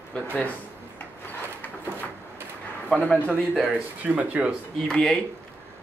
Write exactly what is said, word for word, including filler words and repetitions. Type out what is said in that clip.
With this. Fundamentally, there is two materials, E V A.